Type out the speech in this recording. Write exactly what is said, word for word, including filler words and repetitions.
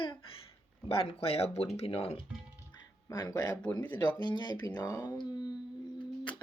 บ้านข่อยเอาบุญพี่น้อง บ้านข่อยเอาบุญมีแต่ดอกใหญ่ๆพี่น้อง